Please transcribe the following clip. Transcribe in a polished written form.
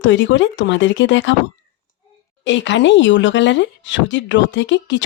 তৈরি করে তোমাদেরকে দেখাবো। এখানে ইয়েলো কালারের সুজির ডো থেকে কিছু।